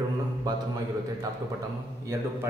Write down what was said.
Bathroom ಆಗಿರುತ್ತೆ. Top two bottom ಎರಡು.